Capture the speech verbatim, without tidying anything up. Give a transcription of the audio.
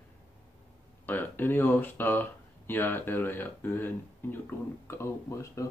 Ajattelin ostaa jäätelöjä yhden jutun kaupasta.